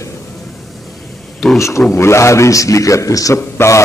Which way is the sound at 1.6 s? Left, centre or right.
Left.